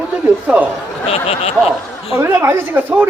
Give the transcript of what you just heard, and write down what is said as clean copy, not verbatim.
본 적이 없어. 왜냐면 아저씨가 서울에.